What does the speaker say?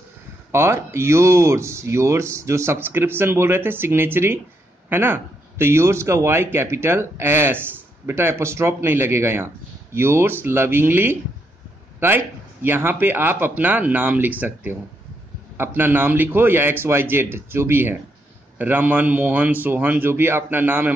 और yours, yours जो subscription बोल रहे थे सिग्नेचरी है ना, तो योर्स का Y capital S, बेटा एपोस्ट्रोफ नहीं लगेगा यहाँ, yours lovingly, right. यहाँ पे आप अपना नाम लिख सकते हो, अपना नाम लिखो या XYZ जो भी है, रमन, मोहन, सोहन, जो भी अपना नाम है।